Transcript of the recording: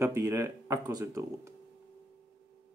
Capire a cosa è dovuta.